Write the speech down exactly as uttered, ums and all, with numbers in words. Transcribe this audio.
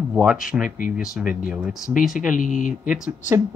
Watched my previous video, it's basically, it's simple.